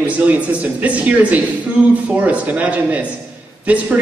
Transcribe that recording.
Resilient systems. This here is a food forest. Imagine this. This